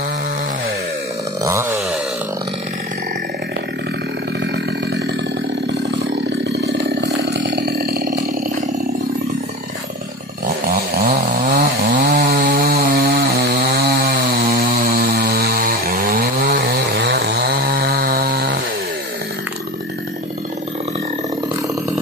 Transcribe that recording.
(no speech)